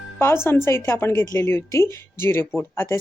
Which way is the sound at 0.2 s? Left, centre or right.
Left.